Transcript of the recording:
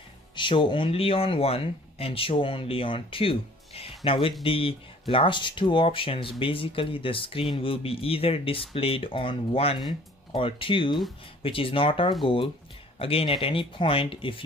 Show only on 1 and show only on 2. Now with the last two options, basically the screen will be either displayed on 1 or 2, which is not our goal. Again, at any point, if